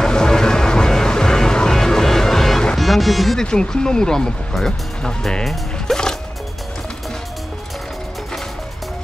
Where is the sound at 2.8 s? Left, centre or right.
Centre.